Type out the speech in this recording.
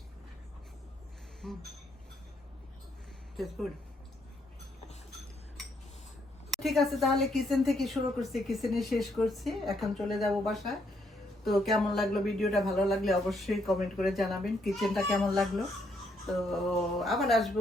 Tastes good. ঠিক আছে, তাহলে কিচেন থেকে শুরু করছি, কিচেনে শেষ করছি, এখন চলে যাব বাসায়। তো কেমন লাগলো ভিডিওটা? ভালো লাগলে অবশ্যই কমেন্ট করে জানাবেন কিচেনটা কেমন লাগলো। তো আবার আসবো।